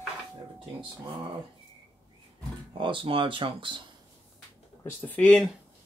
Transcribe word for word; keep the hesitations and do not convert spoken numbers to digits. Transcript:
Everything small. All small chunks. Christophine.